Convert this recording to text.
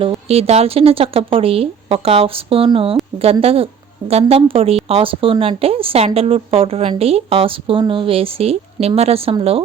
ఈ దాల్చిన చెక్క పొడి ఒక హాఫ్ స్పూను, గంధం పొడి హాఫ్ స్పూన్ అంటే శాండల్వుడ్ పౌడర్ అండి, హాఫ్ స్పూను వేసి నిమ్మరసంలో.